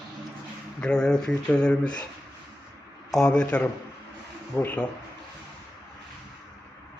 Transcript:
Gravel filtrelerimiz AB Tarım, Bursa.